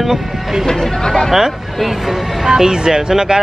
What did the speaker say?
Mo? Ha? Hazel. Hazel. So, nag